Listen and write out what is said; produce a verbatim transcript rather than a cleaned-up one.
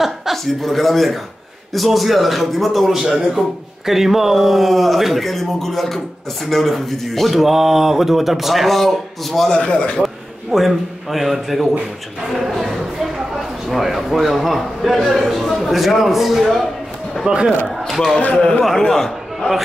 C'est programme ياك. L'essentiel اخوتي ما نطولوش عليكم. كلمة آخر كلمة نقولها لكم، استناونا في الفيديو. غدوه غدوه ضرب صحيح. الله تصبحوا على خير أخي. المهم هيا نتلاقاو غدوه ان شاء الله. يا خويا ها résidence. صباح الخير. صباح الخير. رواح رواح.